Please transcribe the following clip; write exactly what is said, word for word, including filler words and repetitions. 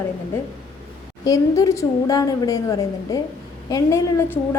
പറയുന്നുണ്ട്. എന്തൊരു ചൂടാണ് ഇവിടെ എന്ന് പറയുന്നുണ്ട്. എണ്ണയിലുള്ള ചൂട്.